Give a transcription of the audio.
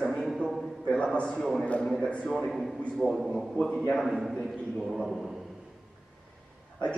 Per la passione e l'abnegazione con cui svolgono quotidianamente il loro lavoro. Ai